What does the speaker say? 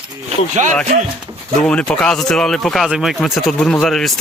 Так. Думав не показувати, але показуємо, як ми це тут будемо зараз.